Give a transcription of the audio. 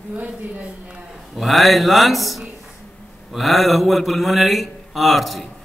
وهاي ال lungs، وهذا هو ال pulmonary artery.